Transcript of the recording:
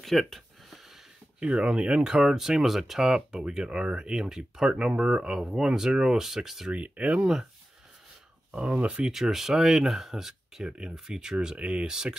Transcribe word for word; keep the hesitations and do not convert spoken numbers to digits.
Kit. Here on the end card, same as the top, but we get our A M T part number of one zero six three M. On the feature side, this kit features a six.